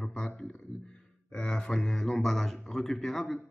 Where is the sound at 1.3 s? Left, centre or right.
Centre.